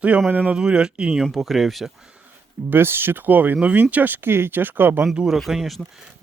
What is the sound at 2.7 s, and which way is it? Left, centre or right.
Speech, right.